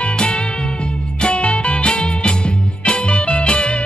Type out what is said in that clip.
(no speech)